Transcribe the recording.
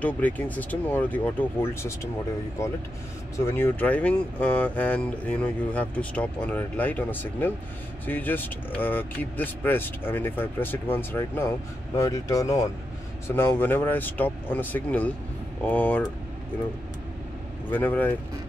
Braking system or the auto hold system, whatever you call it. So when you're driving and you have to stop on a red light, on a signal, so you just keep this pressed. I mean, if I press it once right now, now it'll turn on. So now whenever I stop on a signal, or whenever I